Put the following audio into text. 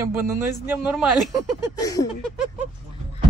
Bună, noi suntem normali.